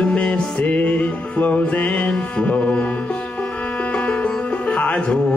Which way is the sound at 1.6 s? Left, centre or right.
Left.